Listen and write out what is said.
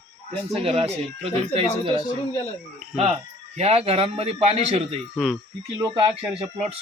त्यांचं घर असेल, प्रगतीताईचं घर असेल, हा ह्या घरांमध्ये पाणी शिरतंय. तिथली लोक अक्षरशः प्लॉट.